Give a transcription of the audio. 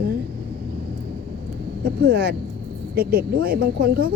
นะ แล้วเผื่อ เด็กๆด้วยบางคนเขา